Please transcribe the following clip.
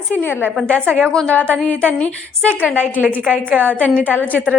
सिनियरला आहे. पण त्या सगळ्या गोंधळात आणि त्यांनी सेकंड ऐकलं की काय त्यांनी त्याला चित्र.